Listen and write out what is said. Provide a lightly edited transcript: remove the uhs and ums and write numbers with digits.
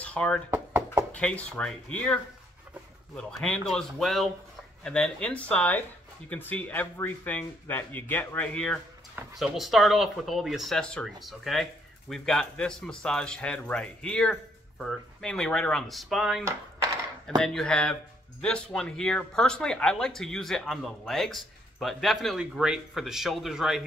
Hard case right here, little handle as well. And then inside, you can see everything that you get right here. So we'll start off with all the accessories, okay? We've got this massage head right here for mainly right around the spine. And then you have this one here. Personally, I like to use it on the legs, but definitely great for the shoulders right here.